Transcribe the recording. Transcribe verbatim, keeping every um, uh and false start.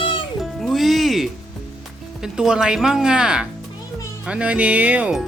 อุ้ย เป็นตัวอะไรมั่งอ่ะ ฮะเนยนิว